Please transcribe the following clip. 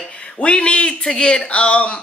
We need to get